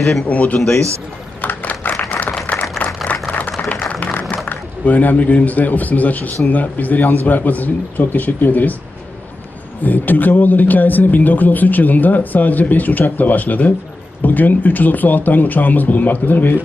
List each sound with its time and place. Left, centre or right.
0.3 s speech: left
1.4 s a sound: left
4.0 s applause: left
4.5 s a man's voice: left
9.8 s speech: left